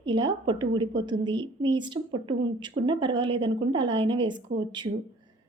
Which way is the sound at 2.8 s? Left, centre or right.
Centre.